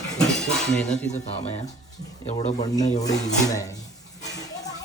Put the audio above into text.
हे खूप मेहनतीचं काम आहे हा. एवढं बनणं एवढं इझी नाही आहे.